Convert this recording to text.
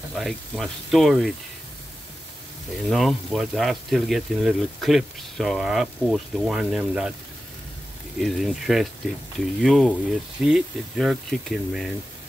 Like my storage, you know, but I still getting little clips, so I post the one them that is interested to you. You see the jerk chicken, man.